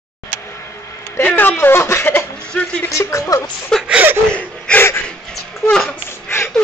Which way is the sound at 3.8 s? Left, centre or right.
Centre.